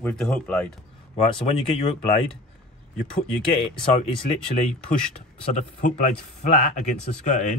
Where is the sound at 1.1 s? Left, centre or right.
Left.